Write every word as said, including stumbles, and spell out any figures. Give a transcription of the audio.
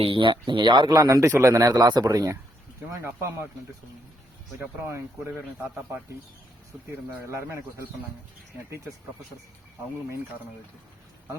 நீங்க யாருக்கெல்லாம் நன்றி சொல்ல இந்த நேரத்தில் ஆசைப்படுறீங்க? முக்கியமாக எங்கள் அப்பா அம்மாவுக்கு நன்றி சொல்லணும். அதுக்கப்புறம் என் கூடவே இருந்த தாத்தா பாட்டி, சுற்றி இருந்த எல்லாருமே எனக்கு ஹெல்ப் பண்ணாங்க. என் டீச்சர்ஸ், ப்ரொஃபஸர்ஸ், அவங்களும் மெயின் காரணம் இதுக்கு. அது.